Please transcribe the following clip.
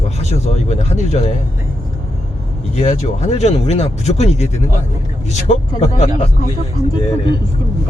하셔서 이번에 한일전에 이겨야죠. 한일전은 우리나라 무조건 이겨야 되는 거 아니에요? 그죠? 전방에 과속 방지턱이 있습니다.